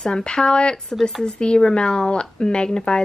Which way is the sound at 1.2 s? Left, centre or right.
Left.